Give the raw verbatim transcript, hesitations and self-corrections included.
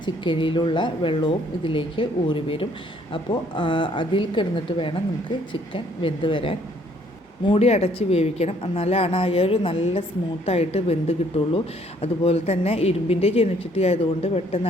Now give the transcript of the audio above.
ചിക്കനിലുള്ള വെള്ളവും ഇതിലേക്ക് ഊറി വരും. അപ്പോൾ അതിൽ കിടന്നിട്ട് വേണം നമുക്ക് ചിക്കൻ വെന്ത് വരാൻ. മൂടി അടച്ച് വേവിക്കണം, എന്നാലാണ് ആ ഒരു നല്ല സ്മൂത്തായിട്ട് വെന്ത് കിട്ടുള്ളൂ. അതുപോലെ തന്നെ ഇരുമ്പിന്റെ ചീനച്ചട്ടി ആയതുകൊണ്ട് പെട്ടെന്ന്.